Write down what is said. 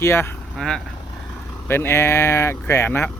กียร์นะฮะ เป็นแอร์แขวนนะฮะ